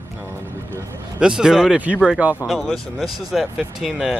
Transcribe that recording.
No, it'll be good. This is that, Dude, if you break off on No, listen, this is that 15 that